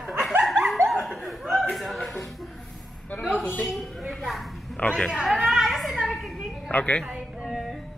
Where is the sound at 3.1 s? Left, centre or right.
Left.